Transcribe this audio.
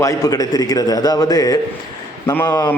வாய்ப்பு கிடைத்திருக்கிறது. அதாவது நம்ம